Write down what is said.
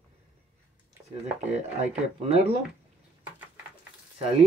Así es de que hay que ponerlo. Salir.